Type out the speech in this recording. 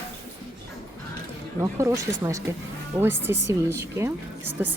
Ну, хороші знижки. Ось ці свічки.